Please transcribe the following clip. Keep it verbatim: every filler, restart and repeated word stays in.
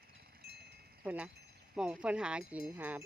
เพิ่นนะหมองเพิ่นหากินหา